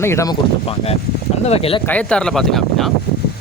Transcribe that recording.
இடமும் கொடுத்துருப்பாங்க. அந்த வகையில் கயத்தாறில் பார்த்திங்க அப்படின்னா